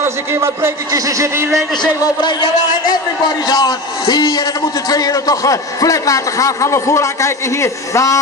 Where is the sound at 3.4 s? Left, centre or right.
Left.